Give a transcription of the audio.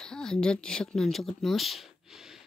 जति सक्नुहुन्छ कुट्नुहोस्।